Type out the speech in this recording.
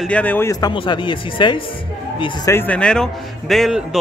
El día de hoy estamos a 16 de enero del